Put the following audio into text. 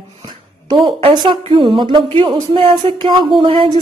तो ऐसा क्यों, मतलब कि उसमें ऐसे क्या गुण हैं?